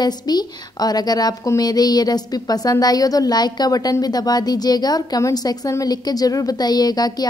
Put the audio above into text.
Recipe. और अगर आपको मेरे ये रेसिपी पसंद आई हो तो लाइक का बटन भी दबा दीजिएगा और कमेंट सेक्शन में लिख के ज़रूर बताइएगा कि।